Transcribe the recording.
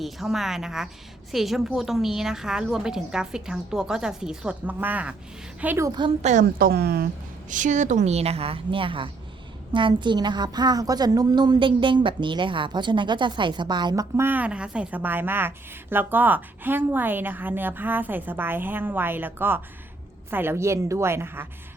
เข้ามานะคะ สีชมพูตรงนี้นะคะ รวมไปถึงกราฟิกทั้งตัวก็จะสีสดมากๆ ให้ดูเพิ่มเติมตรงชื่อตรงนี้นะคะ เนี่ยค่ะ งานจริงนะคะ ผ้าเขาก็จะนุ่มๆ เด้งๆ แบบนี้เลยค่ะ เพราะฉะนั้นก็จะใส่สบายมากๆนะคะ ใส่สบายมาก แล้วก็แห้งไวนะคะ เนื้อผ้าใส่สบายแห้งไวแล้วก็ ใส่แล้วเย็นด้วยนะคะ